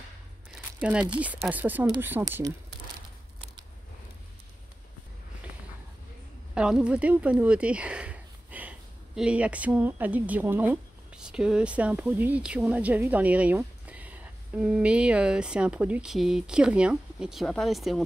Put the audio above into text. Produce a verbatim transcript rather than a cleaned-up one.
Il y en a dix à soixante-douze centimes. Alors, nouveauté ou pas nouveauté? Les Action Addicts diront non, puisque c'est un produit qu'on a déjà vu dans les rayons. Mais euh, c'est un produit qui, qui revient et qui ne va pas rester longtemps.